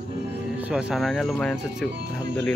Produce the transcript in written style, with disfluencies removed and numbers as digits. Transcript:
Suasananya lumayan sejuk, alhamdulillah.